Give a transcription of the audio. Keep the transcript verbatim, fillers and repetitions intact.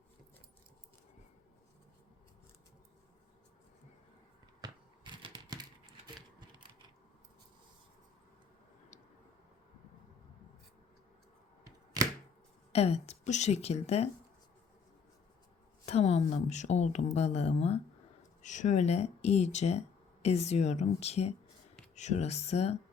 Evet, bu şekilde tamamlamış oldum balığımı. Şöyle iyice eziyorum ki şurası.